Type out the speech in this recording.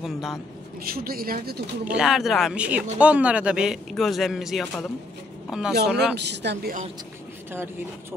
Bundan. Şurada ileride de hurmalar İleride varmış. İyi, onlara da bir gözlemimizi yapalım. Ondan sonra Yavrum sizden bir artık iftar yiyelim.